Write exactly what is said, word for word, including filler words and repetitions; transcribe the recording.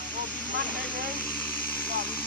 โอ้บินมันได้เลย